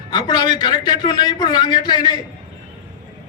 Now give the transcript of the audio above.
అప్పుడు అవి కరెక్ట్ ఎట్లున్నాయి, ఇప్పుడు రాంగ్ ఎట్లయినాయి?